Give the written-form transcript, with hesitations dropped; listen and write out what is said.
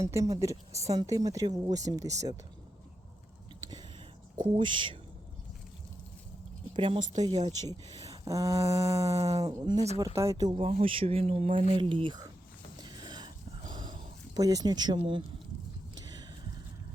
Сантиметрів 80. Кущ прямостоячий. Не звертайте увагу, що він у мене ліг. Поясню чому.